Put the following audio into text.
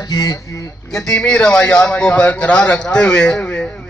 की कदीमी रवायात को बरकरार रखते हुए।